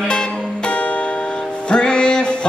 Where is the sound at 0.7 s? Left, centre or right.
Left.